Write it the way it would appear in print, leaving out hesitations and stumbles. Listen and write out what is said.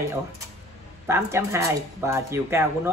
8.2 và chiều cao của nó.